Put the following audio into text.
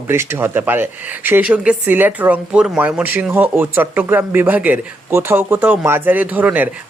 বৃষ্টি হতে পারে। সেই সঙ্গে সিলেট, রংপুর, ময়মনসিংহ ও চট্টগ্রাম বিভাগের কোথাও কোথাও মাঝারি ধরনের